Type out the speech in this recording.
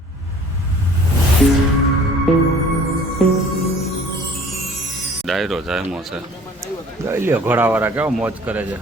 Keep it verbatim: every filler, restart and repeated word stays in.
ડાયરો જાયમો છે. જોઈ લ્યો, ઘોડાવાળા કેવો મોજ કરે છે.